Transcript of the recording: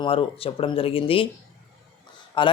వారు చెప్పడం జరిగింది.